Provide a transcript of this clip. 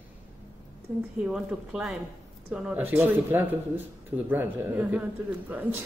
I think he want to climb to another She wants to tree. Climb to the branch. Okay. To the branch.